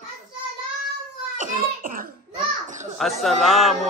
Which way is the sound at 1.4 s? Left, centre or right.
Right.